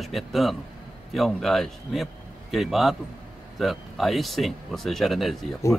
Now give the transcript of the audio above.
Metano, que é um gás limpo, queimado, certo? Aí sim você gera energia.